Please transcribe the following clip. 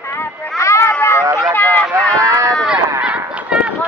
Abracadabra!